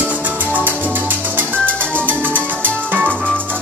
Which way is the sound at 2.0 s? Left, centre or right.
Right.